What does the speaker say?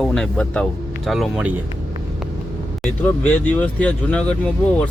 ને બતાવું. ચાલો મળીએ. મિત્રો, 2 દિવસથી આ જુનાગઢમાં બહુ.